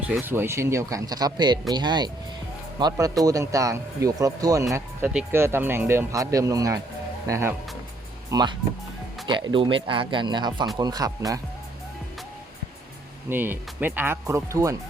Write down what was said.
สวยๆ เช่นเดียวกัน scuff plate มีให้ น็อตประตูต่างๆ อยู่ครบถ้วนนะ สติกเกอร์ตำแหน่งเดิม part เดิมโรงงานนะครับ มา แกะดูเม็ดอาร์คกันนะครับ ฝั่งคนขับนะ นี่เม็ดอาร์คครบถ้วน